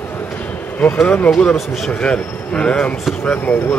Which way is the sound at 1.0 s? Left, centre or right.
Left.